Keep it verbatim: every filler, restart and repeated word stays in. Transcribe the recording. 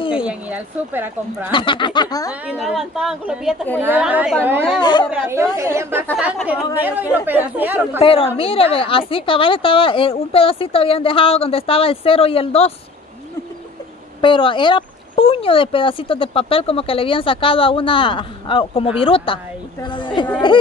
Querían ir al súper a comprar. Y no aguantaban con los billetes muy grandes. Ellos querían bastante dinero y lo pedacearon. Pero mire, ve, así cabal estaba, eh, un pedacito habían dejado donde estaba el cero y el dos. Pero era puño de pedacitos de papel como que le habían sacado a una, a, como viruta. Ay.